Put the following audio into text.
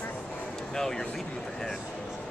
No, you're leading with the head.